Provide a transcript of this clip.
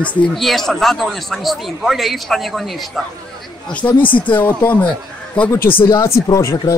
S tim? Jesam, zadovoljna sam i s tim. Bolje išta nego ništa. A šta mislite o tome kako će seljaci proći na kraju?